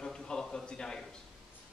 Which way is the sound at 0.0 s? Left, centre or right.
Centre.